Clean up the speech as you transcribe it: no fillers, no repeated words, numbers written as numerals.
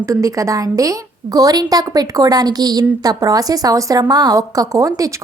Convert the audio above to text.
ఉంటుంది కదా అండి. గోరింటాకు పెట్టుకోవడానికి ఇంత ప్రాసెస్ అవసరమా? ఒక్క కోన్ తెచ్చుకో.